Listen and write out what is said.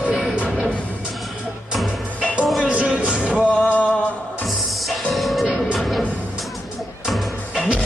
Uwierzyć w was.